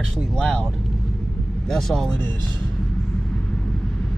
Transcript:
Actually loud. That's all it is.